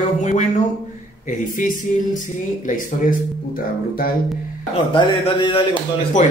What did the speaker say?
Es muy bueno, es difícil, sí, la historia es puta brutal. No, dale, dale, dale con todos los Spoiler.